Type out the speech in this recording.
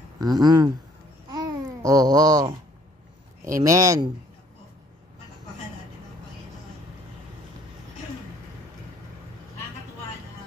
Oo. Amen. Palakpakan natin ang Panginoon. Nakakatuwa na.